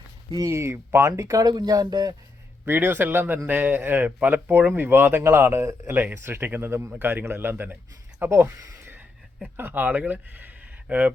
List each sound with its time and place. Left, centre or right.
0.4 s speech: right
2.6 s speech: right
8.8 s a sound: right
9.6 s speech: right